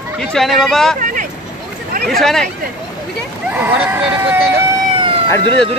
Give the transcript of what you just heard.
কিছু হয় নাই বাবা, কিছু হয় নাই। আর দূরে দূরে।